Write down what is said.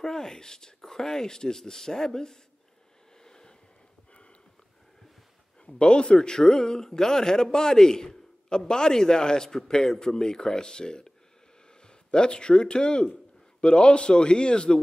Christ. Christ is the Sabbath. Both are true. God had a body. A body thou hast prepared for me, Christ said. That's true too. But also he is the